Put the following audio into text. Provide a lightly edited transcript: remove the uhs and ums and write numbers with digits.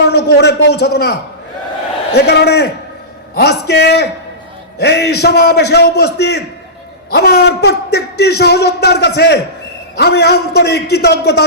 কর্ণকুহরে পৌঁছাতো না। এ কারণে আজকে এই সমাবেশে উপস্থিত আমার প্রত্যেকটি সহযোদ্ধার কাছে আমি আন্তরিক কৃতজ্ঞতা।